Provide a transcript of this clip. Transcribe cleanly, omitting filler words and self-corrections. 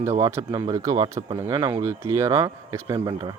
இந்த வாட்ஸ்அப் நம்பருக்கு வாட்ஸ்அப் பண்ணுங்கள். நான் உங்களுக்கு கிளியராக எக்ஸ்பிளைன் பண்ணுறேன்.